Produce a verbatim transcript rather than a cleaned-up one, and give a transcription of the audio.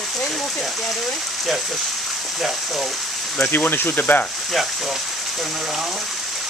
Can I move it the other way? Yeah, just, yeah, so, But he want to shoot the back. Yeah, so turn around.